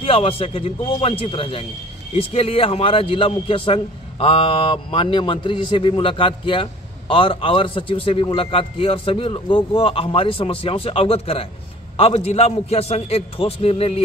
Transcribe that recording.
आवश्यक है जिनको वो वंचित रह जाएंगे। इसके लिए हमारा जिला मुखिया संघ माननीय मंत्री जी से भी मुलाकात किया और अवर सचिव से भी मुलाकात की और सभी लोगों को हमारी समस्याओं से अवगत कराया। अब जिला मुखिया संघ एक ठोस निर्णय लिए।